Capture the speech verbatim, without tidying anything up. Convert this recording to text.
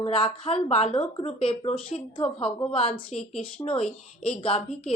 রাখাল বালক রূপে প্রসিদ্ধ ভগবান শ্রীকৃষ্ণই এই গাভীকে।